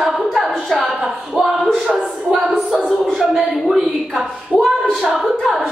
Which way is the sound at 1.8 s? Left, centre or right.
Centre.